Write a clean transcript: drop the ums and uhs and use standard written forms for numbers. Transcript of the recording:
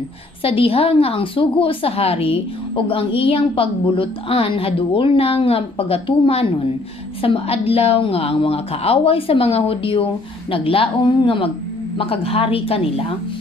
Sa diha nga ang sugo sa hari ug ang iyang pagbulutan haduol na nga pagatumanon sa maadlaw nga ang mga kaaway sa mga Hudyo naglaom nga makaghari kanila.